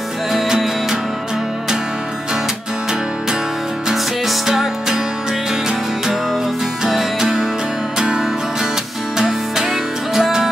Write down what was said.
Thing. Tastes like the real thing. A fake.